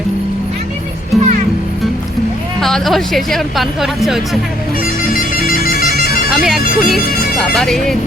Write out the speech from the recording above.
খাওয়া দাওয়া শেষে এখন পান খাওয়ার ইচ্ছা হচ্ছে। আমি এক্ষুনি, বাবারে।